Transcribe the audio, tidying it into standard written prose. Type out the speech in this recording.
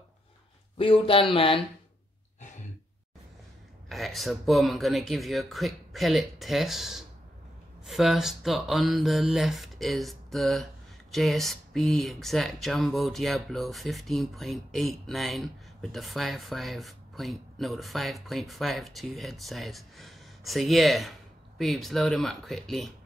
We all done, man. Alright, so boom, I'm gonna give you a quick pellet test. First on the left is the JSB Exact Jumbo Diablo 15.89 with the 5.52 head size. So yeah, boobs, load them up quickly.